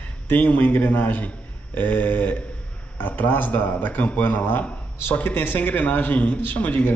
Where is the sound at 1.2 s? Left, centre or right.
Left.